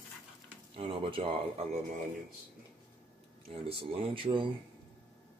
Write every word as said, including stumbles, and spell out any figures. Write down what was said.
I don't know about y'all, I love my onions. And the cilantro.